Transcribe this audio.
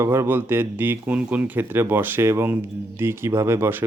ব্যবহার বলতে দি কোন কোন ক্ষেত্রে বসে এবং দি কিভাবে বসে।